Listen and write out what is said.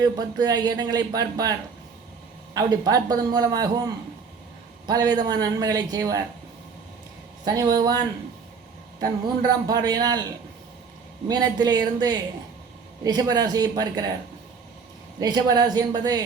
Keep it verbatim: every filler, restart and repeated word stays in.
பத்து ஆகிய இடங்களை பார்ப்பார். அப்படி பார்ப்பதன் மூலமாகவும் பலவிதமான நன்மைகளை செய்வார். சனி பகவான் தன் மூன்றாம் பார்வையினால் மீனத்திலே இருந்து ரிஷபராசியை பார்க்கிறார். ரிஷபராசி என்பது.